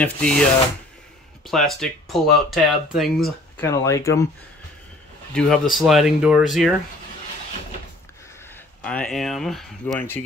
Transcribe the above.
Nifty plastic pull-out tab things, kind of like them. Do have the sliding doors here. I am going to